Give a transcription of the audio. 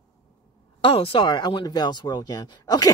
Oh, sorry. I went to Val's World again. Okay.